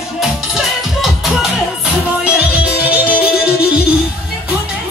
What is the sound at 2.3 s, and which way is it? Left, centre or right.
Music, centre.